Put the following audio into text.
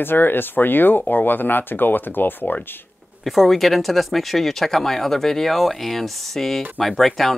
Laser is for you or whether or not to go with the Glowforge. Before we get into this, make sure you check out my other video and see my breakdown